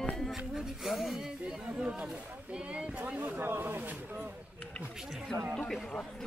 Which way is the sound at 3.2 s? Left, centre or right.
Right.